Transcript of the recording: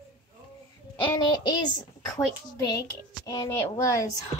And it is quite big, and it was